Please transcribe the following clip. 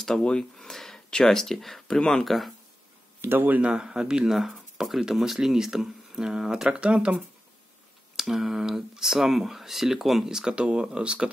Хвостовой части. Приманка довольно обильно покрыта маслянистым аттрактантом. Сам силикон, из которого